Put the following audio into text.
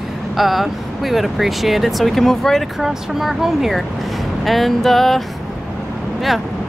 We would appreciate it so we can move right across from our home here. And yeah.